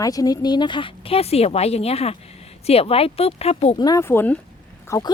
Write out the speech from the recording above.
ม้ชนิดนี้นะคะ แค่เสียบไว้อย่างเงี้ยค่ะ เสียบไว้ปุ๊บถ้าปลูกหน้าฝนเขาขึ้น